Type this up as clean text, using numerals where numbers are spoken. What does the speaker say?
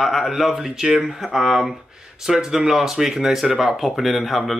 At a lovely gym. Spoke to them last week and they said about popping in and having a